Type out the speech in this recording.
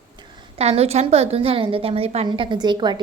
तांदूळ छान परतून झाल्यानंतर त्यामध्ये पाणी टाकायचं 1 वाटी.